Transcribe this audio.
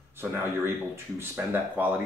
So now you're able to spend that quality